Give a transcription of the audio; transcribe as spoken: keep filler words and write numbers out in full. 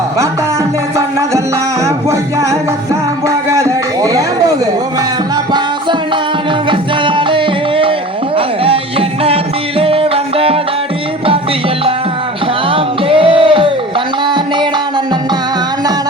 பார்த்தான்னு சொன்னதெல்லாம் பொய்யாகத்தான் போகாதடி. ஏன் போகு? உன் மேல பாசம் நானும் வச்சதாலே அந்த எண்ணத்திலே வந்ததடி பாட்டு எல்லாம். ஆம் தே. தன்னானே நானே நன்னா.